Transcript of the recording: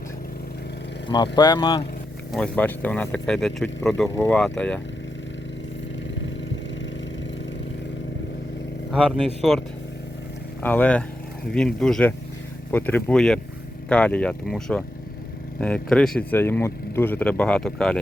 Мапема. Ось бачите, вона така йде чуть продовгувата. Гарний сорт, але він дуже потребує калія, тому що кришиться, йому дуже треба багато калія.